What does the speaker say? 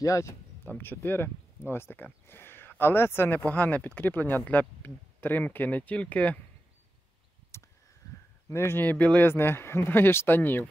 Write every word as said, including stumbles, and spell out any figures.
п'ять, там чотири, ну ось таке. Але це непогане підкріплення для підтримки не тільки нижньої білизни, але й штанів.